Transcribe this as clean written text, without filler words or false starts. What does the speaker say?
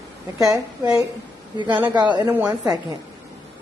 Okay, wait. You're gonna go in 1 second.